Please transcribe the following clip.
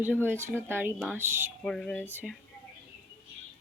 পুজো হয়েছিল, তারই বাঁশ পড়ে রয়েছে।